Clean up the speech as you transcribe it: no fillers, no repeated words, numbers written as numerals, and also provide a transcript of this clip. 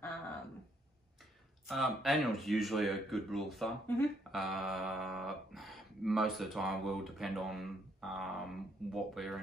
Annual's usually a good rule of thumb. Most of the time will depend on what we're